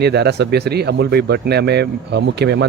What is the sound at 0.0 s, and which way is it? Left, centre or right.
A man's voice, right.